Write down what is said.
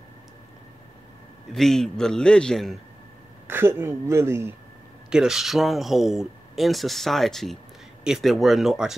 The religion couldn't really get a stronghold in society if there were no